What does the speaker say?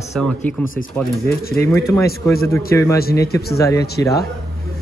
Aqui, como vocês podem ver, tirei muito mais coisa do que eu imaginei que eu precisaria tirar.